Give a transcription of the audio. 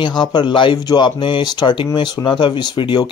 यहाँ पर लाइव जो आपने स्टार्टिंग में सुना था इस वीडियो।